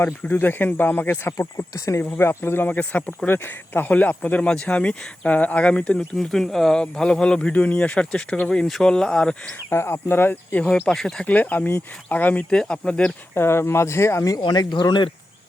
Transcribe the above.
Video দেখেন বা আমাকে সাপোর্ট করতেছেন, এইভাবে আপনারা যদি আমাকে সাপোর্ট করেন তাহলে আপনাদের মাঝে আমি আগামীতে নতুন নতুন ভালো ভালো ভিডিও নিয়ে আসার চেষ্টা করবো ইনশাল্লাহ। আর আপনারা এভাবে পাশে থাকলে আমি আগামীতে আপনাদের মাঝে আমি অনেক ধরনের।